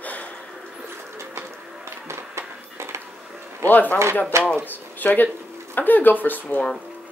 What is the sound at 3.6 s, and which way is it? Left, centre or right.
Speech, left.